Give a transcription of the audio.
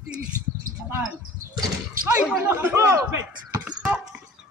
Ay, wala!